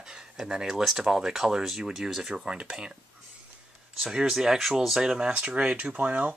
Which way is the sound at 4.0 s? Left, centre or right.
Centre.